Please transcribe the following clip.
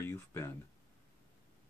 You've been.